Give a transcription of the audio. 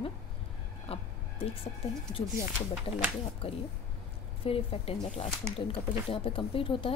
में। आप देख सकते हैं, जो भी आपको बेटर लगे आप करिए। फिर effect in the classroom, तो इनका प्रोजेक्ट यहाँ पे कंप्लीट होता है।